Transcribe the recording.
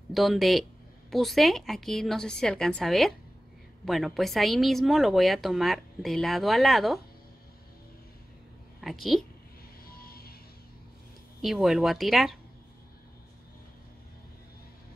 Donde puse, aquí no sé si se alcanza a ver, bueno, pues ahí mismo lo voy a tomar de lado a lado, aquí, y vuelvo a tirar.